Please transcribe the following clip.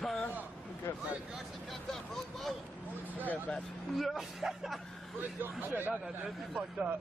Good, you actually kept up really well. Holy shit. Good match. Yeah. You should have done that, dude. You fucked up.